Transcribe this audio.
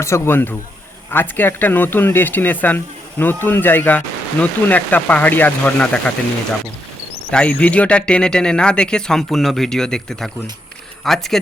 দর্শক বন্ধু, আজকে একটা নতুন ডেস্টিনেশান, নতুন জায়গা, নতুন একটা পাহাড়িয়া ঝর্ণা দেখাতে নিয়ে যাব। তাই ভিডিওটা টেনে টেনে না দেখে সম্পূর্ণ ভিডিও দেখতে থাকুন। আজকে।